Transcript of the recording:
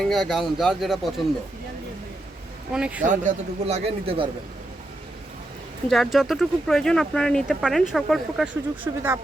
Lehenga, gown, যার যেটা পছন্দ, যার অনেক সুন্দর। যতটুকু লাগে নিতে পারবেন। যার যতটুকু প্রয়োজন আপনারা নিতে পারেন। সকল প্রকার সুযোগ সুবিধা।